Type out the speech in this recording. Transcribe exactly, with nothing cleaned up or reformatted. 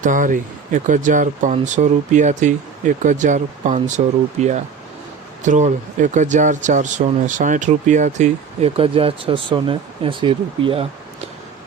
ધારી એક હજાર પાંચસો રૂપિયાથી એક હજાર પાંચસો રૂપિયા. ધ્રોલ એક હજાર ચારસો ને સાઠ રૂપિયાથી એક હજાર છસો ને એંસી રૂપિયા.